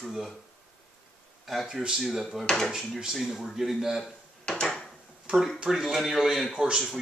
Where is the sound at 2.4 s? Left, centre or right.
Centre.